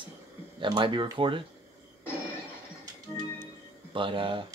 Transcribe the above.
That might be recorded. But,